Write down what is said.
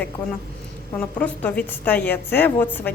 Як воно просто відстає. Це от.